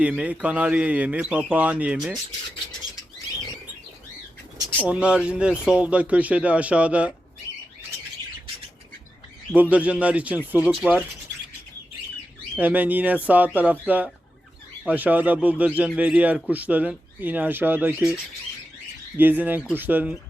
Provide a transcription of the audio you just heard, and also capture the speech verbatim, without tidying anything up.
Yemi, kanarya yemi, papağan yemi. Onun haricinde solda köşede aşağıda bıldırcınlar için suluk var. Hemen yine sağ tarafta aşağıda bıldırcın ve diğer kuşların, yine aşağıdaki gezinen kuşların.